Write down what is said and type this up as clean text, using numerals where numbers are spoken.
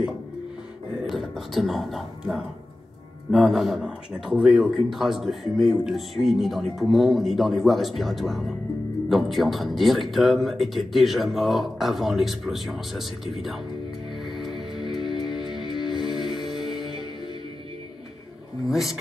De l'appartement, non? Non. Non, non, non, non. Je n'ai trouvé aucune trace de fumée ou de suie, ni dans les poumons, ni dans les voies respiratoires, non. Donc tu es en train de dire que... Cet homme était déjà mort avant l'explosion, ça c'est évident. Où est-ce